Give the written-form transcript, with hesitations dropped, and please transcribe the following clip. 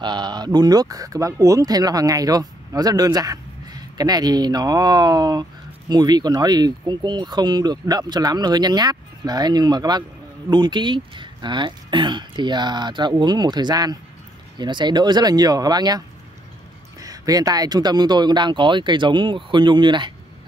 Đun nước các bác uống thanh long hàng ngày thôi, nó rất đơn giản. Cái này thì nó mùi vị của nó thì cũng không được đậm cho lắm, nó hơi nhăn nhát. Đấy, nhưng mà các bác đun kỹ. Đấy, thì cho uống một thời gian thì nó sẽ đỡ rất là nhiều các bác nhé. Và hiện tại trung tâm chúng tôi cũng đang có cái cây giống khôi nhung như này.